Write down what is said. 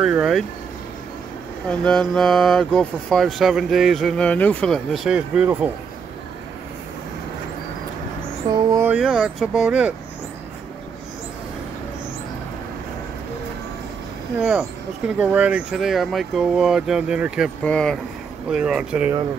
Ride, and then go for 5-7 days in Newfoundland. They say it's beautiful. So yeah, that's about it. Yeah, I was gonna go riding today. I might go down to Innerkip later on today. I don't